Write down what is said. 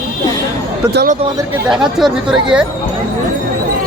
তো চলো তোমাদেরকে দেখাচ্ছি ওর ভিতরে গিয়ে।